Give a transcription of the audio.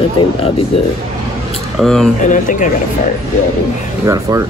I think I'll be good. And I think I got a fart. Yeah. You got a fart?